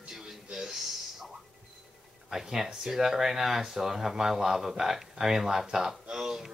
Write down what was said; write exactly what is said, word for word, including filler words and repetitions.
Doing this. I can't see that right now. I still don't have my lava back. I mean laptop. Oh.